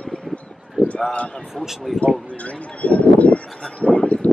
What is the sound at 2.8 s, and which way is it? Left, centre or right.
Speech, left.